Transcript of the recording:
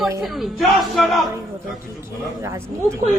করছেন উনি। Just shut up! হতো কি কি রাজনীতি।